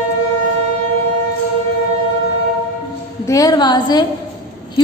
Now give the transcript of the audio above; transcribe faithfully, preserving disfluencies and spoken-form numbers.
There was a.